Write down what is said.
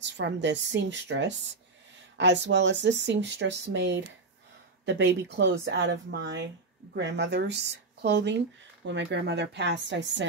From this seamstress, as well as this seamstress made the baby clothes out of my grandmother's clothing. When my grandmother passed, I sent